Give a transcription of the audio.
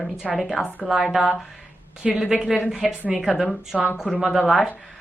İçerideki askılarda, kirlidekilerin hepsini yıkadım. Şu an kurumadalar.